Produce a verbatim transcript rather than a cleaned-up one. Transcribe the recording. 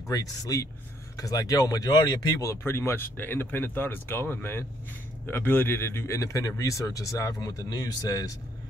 Great sleep. Cause like, yo, majority of people are pretty much, the independent thought is gone, man. The ability to do independent research aside from what the news says.